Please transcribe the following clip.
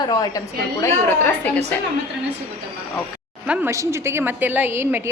ರಾ ಐಟಮ್ಸ್ಗಳು ಕೂಡ ಇವ್ರ ಹತ್ರ ಸಿಗುತ್ತೆ. ನಮ್ಮ ಹತ್ರನೇ ಸಿಗುತ್ತೆ ma'am. Okay ma'am, machine ಜೊತೆಗೆ ಮತ್ತೆಲ್ಲ ಏನು ಮೆಟೀರಿಯಲ್?